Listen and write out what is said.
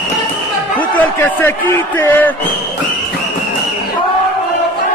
Puto el que se quite.